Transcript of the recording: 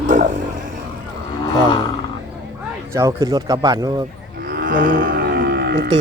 ท้อง จะเอาขึ้นรถกลับบ้าน เพราะว่ามันตื่